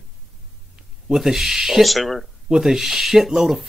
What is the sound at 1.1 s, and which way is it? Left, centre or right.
Speech, centre.